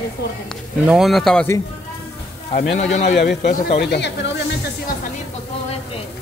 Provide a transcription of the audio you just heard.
No, no estaba así. Al menos yo no había visto eso hasta ahorita. Pero obviamente sí va a salir con todo este.